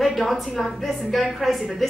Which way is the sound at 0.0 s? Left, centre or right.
Centre.